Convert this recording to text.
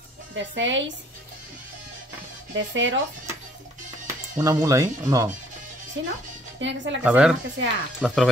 De 6. De 0. ¿Una mula ahí? No. Sí, ¿no? Tiene que ser la que sea, A ver. Más que sea. Las